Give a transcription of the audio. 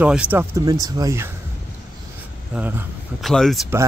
So I stuffed them into a clothes bag.